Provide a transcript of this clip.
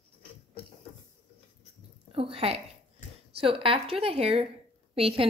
Okay, so after the hair, we can